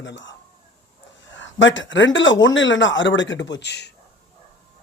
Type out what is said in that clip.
பண்ணலாம். பட் ரெண்டுல ஒன்று இல்லைன்னா அறுவடை கெட்டு போச்சு.